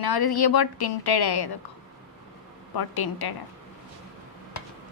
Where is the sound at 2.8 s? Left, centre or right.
Left.